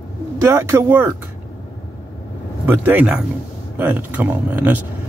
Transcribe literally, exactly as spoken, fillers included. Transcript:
That could work. But they not gonna. Man, come on, man. That's.